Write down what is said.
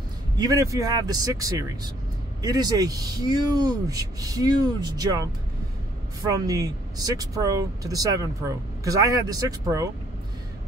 Even if you have the 6 Series, it is a huge, huge jump from the 6 Pro to the 7 Pro. Because I had the 6 Pro.